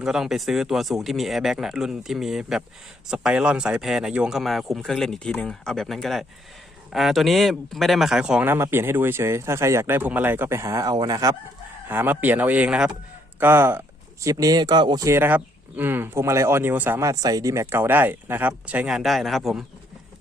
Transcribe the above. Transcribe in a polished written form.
ก็ต้องไปซื้อตัวสูงที่มีแอร์แบ็กนะรุ่นที่มีแบบ spiral สายแพนะโยงเข้ามาคุมเครื่องเล่นอีกทีนึง เอาแบบนั้นก็ได้ ตัวนี้ไม่ได้มาขายของนะ มาเปลี่ยนให้ดูเฉยๆถ้าใครอยากได้พวงมาลัยก็ไปหาเอานะครับ หามาเปลี่ยนเอาเองนะครับ ก็คลิปนี้ก็โอเคนะครับ พวงมาลัย All New สามารถใส่ D-Max เก่าได้นะครับ ใช้งานได้นะครับผม